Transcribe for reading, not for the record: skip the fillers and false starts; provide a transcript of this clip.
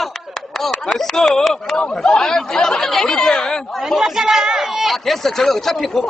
나이스. 우리 팬. 아, 됐어. 저거 어차피 고.